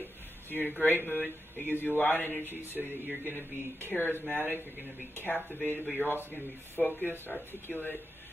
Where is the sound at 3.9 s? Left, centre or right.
Left.